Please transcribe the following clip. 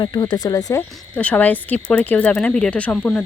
একটু হতে চলেছে। তো সবাই স্কিপ করে কেউ যাবে না, ভিডিওটা সম্পূর্ণ।